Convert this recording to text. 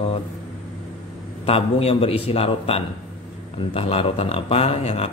tabung yang berisi larutan, entah larutan apa yang